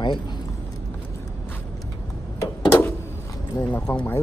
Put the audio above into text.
Máy. Đây là khoang máy.